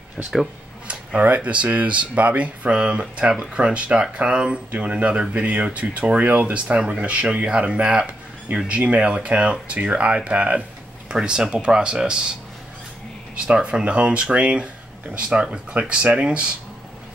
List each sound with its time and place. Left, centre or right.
0.8 s speech: right
13.5 s speech: centre